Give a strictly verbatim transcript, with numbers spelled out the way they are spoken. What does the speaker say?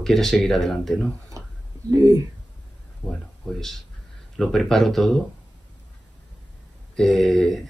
Quieres seguir adelante, ¿no? Sí. Bueno, pues lo preparo todo. Eh,